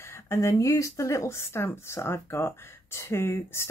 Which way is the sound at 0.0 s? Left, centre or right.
Left.